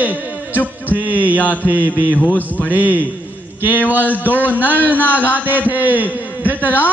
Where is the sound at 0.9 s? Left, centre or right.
Right.